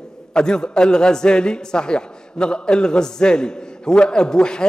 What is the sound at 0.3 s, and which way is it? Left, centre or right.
A man's voice, centre.